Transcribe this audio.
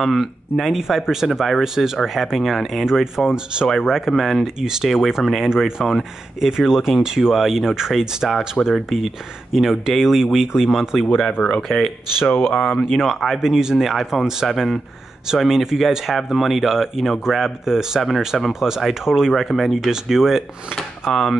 95% of viruses are happening on Android phones, so I recommend you stay away from an Android phone if you're looking to, trade stocks, whether it be, daily, weekly, monthly, whatever, okay? So, I've been using the iPhone 7. So, I mean, if you guys have the money to, grab the 7 or 7 Plus, I totally recommend you just do it.